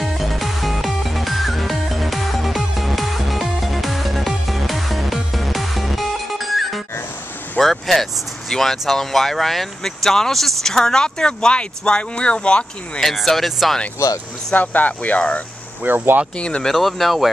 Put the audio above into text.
We're pissed. Do you want to tell them why, Ryan? McDonald's just turned off their lights right when we were walking there. And so did Sonic. Look, this is how fat we are. We are walking in the middle of nowhere.